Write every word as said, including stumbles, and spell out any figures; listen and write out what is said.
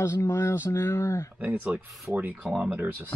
Miles an hour? I think it's like forty kilometers a